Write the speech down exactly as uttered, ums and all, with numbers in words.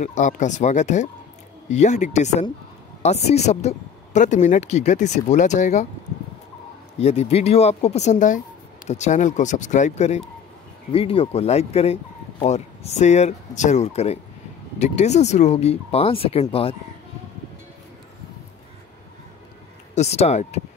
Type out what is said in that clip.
आपका स्वागत है। यह डिक्टेशन अस्सी शब्द प्रति मिनट की गति से बोला जाएगा। यदि वीडियो आपको पसंद आए तो चैनल को सब्सक्राइब करें, वीडियो को लाइक करें और शेयर ज़रूर करें। डिक्टेशन शुरू होगी पाँच सेकंड बाद। स्टार्ट।